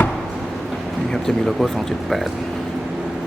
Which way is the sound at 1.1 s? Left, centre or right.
Centre.